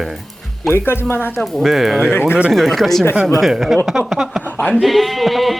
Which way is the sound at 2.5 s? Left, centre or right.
Centre.